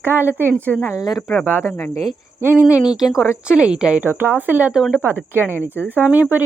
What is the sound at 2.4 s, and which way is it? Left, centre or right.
Speech, right.